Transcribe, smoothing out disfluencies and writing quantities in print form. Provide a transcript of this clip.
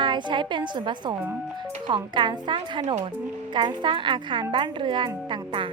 รายใช้เป็นส่วนผสมของการสร้างถนน การสร้างอาคารบ้านเรือนต่างๆ